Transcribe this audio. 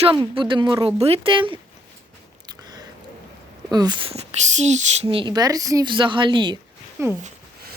Що ми будемо робити в січні і березні взагалі? Ну,